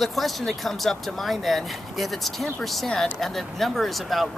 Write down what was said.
The question that comes up to mind then, if it's 10% and the number is about